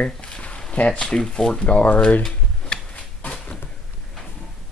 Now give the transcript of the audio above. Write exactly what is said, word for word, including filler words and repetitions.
Attached to fork guard.